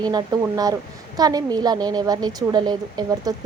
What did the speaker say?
తిరిగినట్టు ఉన్నారు. కానీ మీలా నేను ఎవరిని చూడలేదు. ఎవరితో.